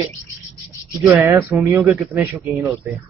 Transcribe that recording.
जो है सूंडियों के कितने शौकीन होते हैं।